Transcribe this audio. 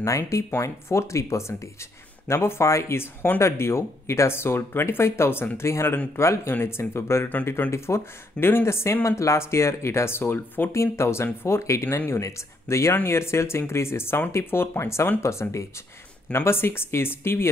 90.43%. Number 5 is Honda Dio. It has sold 25,312 units in February 2024. During the same month last year, it has sold 14,489 units. The year-on-year sales increase is 74.7%. Number 6 is TVS.